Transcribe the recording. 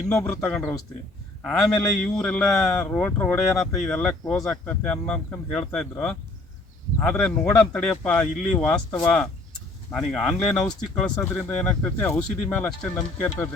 ಇನ್ನೊಬ್ರು ತಗೊಂಡ್ರು ಔಷಧಿ. ಆಮೇಲೆ ಇವರೆಲ್ಲ ರೋಟ್ರ್ ಹೊಡೆಯನತ್ತ ಇದೆಲ್ಲ ಕ್ಲೋಸ್ ಆಗ್ತತೆ ಅನ್ನೋನ್ಕೊಂಡು ಹೇಳ್ತಾಯಿದ್ರು. ಆದರೆ ನೋಡೋಣ ತಡಿಯಪ್ಪ, ಇಲ್ಲಿ ವಾಸ್ತವ. ನಾನೀಗ ಆನ್ಲೈನ್ ಔಷಧಿ ಕಳ್ಸೋದ್ರಿಂದ ಏನಾಗ್ತೈತಿ, ಔಷಧಿ ಮೇಲೆ ಅಷ್ಟೇ ನಂಬಿಕೆ ಇರ್ತದೆ.